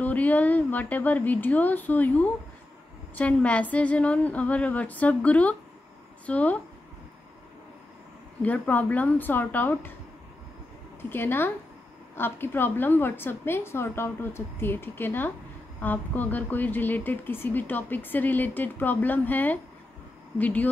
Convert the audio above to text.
Tutorial, whatever video, so you send message on our WhatsApp group, so your problem sort out, ठीक है ना। आपकी problem WhatsApp में sort out हो सकती है, ठीक है ना। आपको अगर कोई रिलेटेड किसी भी टॉपिक से रिलेटेड प्रॉब्लम है, वीडियो।